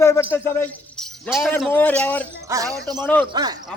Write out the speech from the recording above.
பெற்ற சபை. தேவர் மூவர் யாவர் யாவட்டமானோர்.